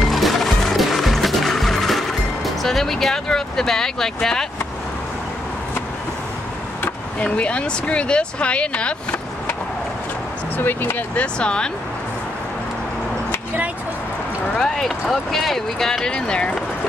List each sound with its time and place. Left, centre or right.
0.0 s music: centre
7.2 s speech: centre
10.6 s speech: left
11.1 s speech: centre
14.5 s speech: centre